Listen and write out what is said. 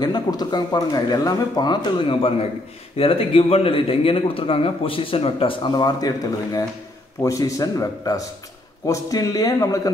என்ன கொடுத்துருக்காங்க பாருங்கள். இது எல்லாமே பார்த்து எழுதுங்க பாருங்கள். இது எல்லாத்தையும் கிவன் எழுதிட்டு இங்கே என்ன கொடுத்துருக்காங்க? பொசிஷன் வெக்டார்ஸ், அந்த வார்த்தையை எடுத்து எழுதுங்க. பொசிஷன் வெக்டார்ஸ் கொஸ்டின்லேயே நம்மளுக்கு.